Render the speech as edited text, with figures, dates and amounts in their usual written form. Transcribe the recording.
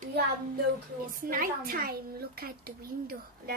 We have no clue. It's night time. Look out the window.